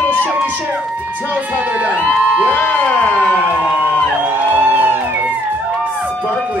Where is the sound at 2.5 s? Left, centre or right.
Left.